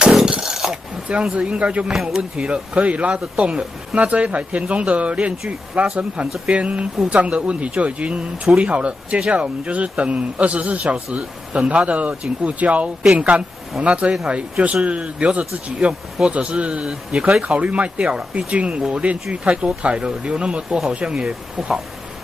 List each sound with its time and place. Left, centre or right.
0.3 s a sound: centre
0.7 s speech: right
1.9 s speech: centre
2.3 s speech: right
21.6 s speech: centre